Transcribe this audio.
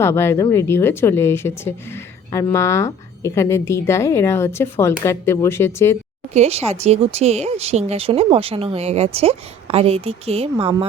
বাবা একদম রেডি হয়ে চলে এসেছে। আর মা এখানে দিদায় এরা হচ্ছে ফল কাটতে বসেছে। কে সাজিয়ে গুছিয়ে সিংহাসনে বসানো হয়ে গেছে। আর এদিকে মামা।